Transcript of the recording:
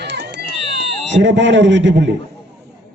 சிறப்பான ஒரு வெற்றி புள்ளி.